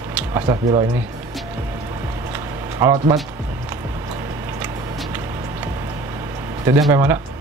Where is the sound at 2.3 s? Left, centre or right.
Centre.